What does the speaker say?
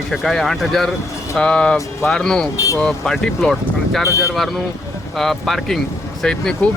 શકાય. 8000 વારનો party plot અને 4000 વારનું parking સહિતની ખૂબ.